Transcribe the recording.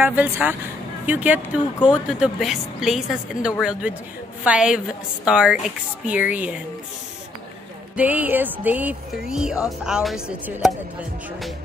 Travels, ha? You get to go to the best places in the world with 5-star experience. Today is day 3 of our Switzerland adventure.